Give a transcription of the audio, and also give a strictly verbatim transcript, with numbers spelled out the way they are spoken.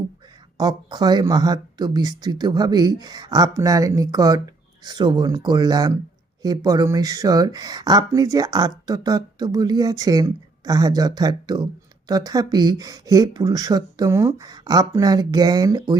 অক্ষয় মাহাত্ম্য বিস্তৃতভাবেই আপনার নিকট শ্রবণ করলাম। হে পরমেশ্বর, আপনি যে আত্মতত্ত্ব বলিয়াছেন তাহা যথার্থ। তথাপি হে পুরুষোত্তম, আপনার জ্ঞান।